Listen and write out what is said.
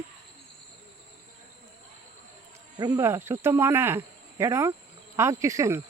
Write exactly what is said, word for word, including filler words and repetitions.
ரொம்ப சுத்தமான இடம். ஆக்சிஜன்.